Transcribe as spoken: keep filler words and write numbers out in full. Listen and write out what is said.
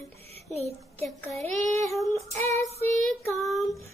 नित्य करे हम ऐसे काम।